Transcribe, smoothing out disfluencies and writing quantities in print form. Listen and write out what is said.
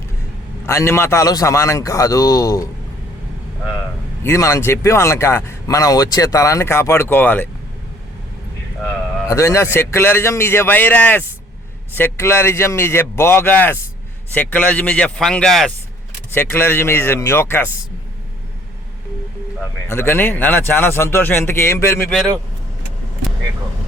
అన్ని మతాలు సమానం కాదు. ఇది మనం చెప్పి వాళ్ళని మనం వచ్చే తరాన్ని కాపాడుకోవాలి. అర్థమైందా? Secularism is a virus, secularism is a bogus, secularism is a fungus, secularism is a mucus. అందుకని నాన్న చాలా సంతోషం. ఇంతకీ ఏం పేరు మీ పేరు? నీకు.